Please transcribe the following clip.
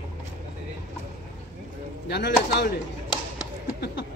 Ya no les hable.